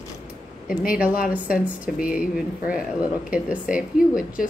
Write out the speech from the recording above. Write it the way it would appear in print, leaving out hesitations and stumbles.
It made a lot of sense to me, even for a little kid to say, if you would just